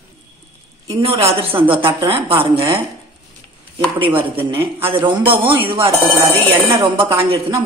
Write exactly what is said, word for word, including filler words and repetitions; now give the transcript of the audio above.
இன்னொரு அதிரசம் தட்டுறேன் பாருங்க எப்படி வருதுன்னு. அது ரொம்பவும் இதுவாக இருக்கக்கூடாது, எண்ணெய் ரொம்ப காஞ்சிடுச்சுன்னா.